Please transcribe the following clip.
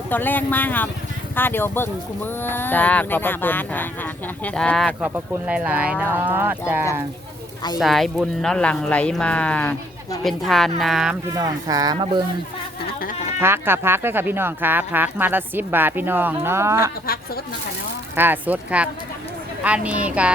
ตอนแรกมาครับค่ะเดี๋ยวเบิ่งกูมือ จ้า อยู่ใน ขอบพระคุณ หน้าบ้าน ค่ะ ค่ะ จ้าขอบพระคุณหลาย ๆ เนาะจ้า ไอ้ สายบุญเนาะหลั่งไหลมา เป็นทานน้ำพี่น้องค่ะมาเบิงพักค่ะพักเลยค่ะพี่น้องค่ะพักมาละ10 บาทพี่น้องเนาะ ผักกับผักสดเนาะค่ะเนาะ ค่ะสดค่ะอันนี้ก็